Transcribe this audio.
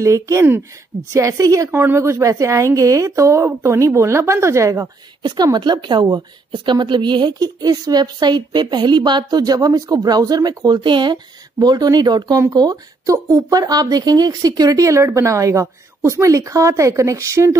लेकिन जैसे ही अकाउंट में कुछ पैसे आएंगे तो टोनी बोलना बंद हो जाएगा। इसका मतलब क्या हुआ? इसका मतलब ये है कि इस वेबसाइट पे पहली बात तो जब हम इसको ब्राउजर में खोलते हैं boltony.com को, तो ऊपर आप देखेंगे एक सिक्योरिटी अलर्ट बना आएगा, उसमें लिखा आता है कनेक्शन टू